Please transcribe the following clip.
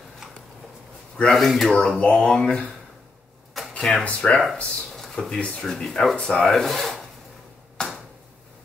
Grabbing your long cam straps, put these through the outside.